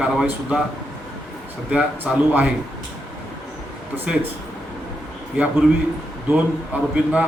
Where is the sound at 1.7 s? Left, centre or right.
Right.